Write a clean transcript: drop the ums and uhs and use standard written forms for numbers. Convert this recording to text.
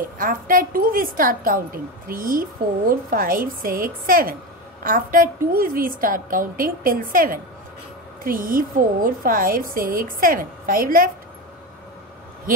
After 2 we start counting 3, 4, 5, 6, 7. After 2 we start counting till 7. 3, 4, 5, 6, 7. 5 left.